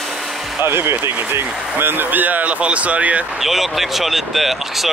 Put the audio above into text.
Nej, vi vet ingenting. Men vi är i alla fall i Sverige. Jag och Jakob tänkte köra lite axlar.